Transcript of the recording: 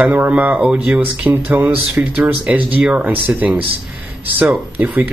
Panorama, audio, skin tones, filters, HDR and settings. So if we